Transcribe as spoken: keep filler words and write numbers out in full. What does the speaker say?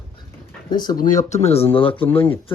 Neyse, bunu yaptım, en azından aklımdan gitti.